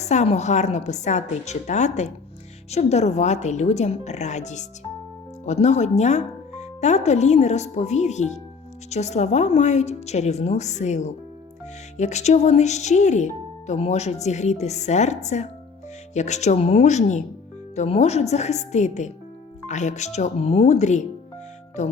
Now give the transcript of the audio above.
Само гарно писати і читати, щоб дарувати людям радість. Одного дня тато Ліни розповів їй, що слова мають чарівну силу. Якщо вони щирі, то можуть зігріти серце, якщо мужні, то можуть захистити, а якщо мудрі, то